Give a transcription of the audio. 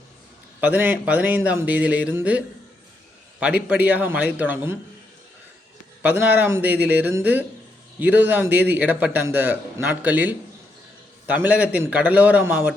15ஆம் தேதியிலிருந்து படிப்படியாக மழை தொடங்கும். 16ஆம் தேதியிலிருந்து 20ஆம் தேதி இடப்பட்ட அந்த நாட்களில் தமிழகத்தின் கடலோர மாவட்ட.